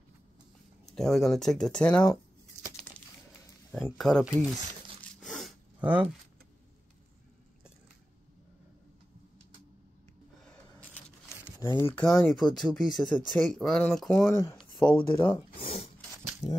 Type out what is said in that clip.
Then we're going to take the tin out and cut a piece. Huh? Then you put two pieces of tape right on the corner, fold it up.